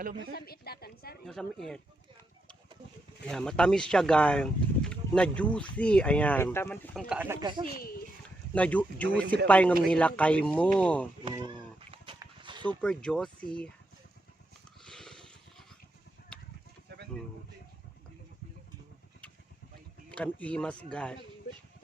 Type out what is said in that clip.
Nasamit datan, sir. Nasamit. Ayan, matamis siya, guys. Na juicy, ayan. Ay, taman ti pangkaanak, guys. Na juicy pa yung nilakay mo. Super juicy. Kam-imas, guys.